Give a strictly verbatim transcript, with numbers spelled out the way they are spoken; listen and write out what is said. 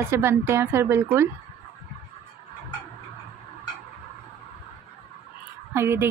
ऐसे बनते हैं फिर बिल्कुल। हाँ, ये देखिए।